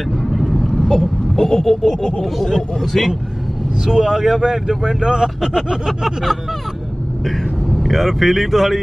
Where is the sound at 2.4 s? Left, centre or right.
Centre.